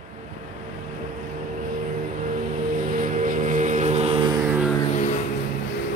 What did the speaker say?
(no speech)